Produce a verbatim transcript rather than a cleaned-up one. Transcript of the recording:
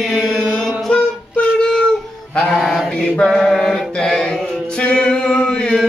You. Happy birthday to you.